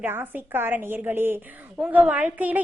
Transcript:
ராசிக்கார நேயர்களே, உங்க வாழ்க்கையில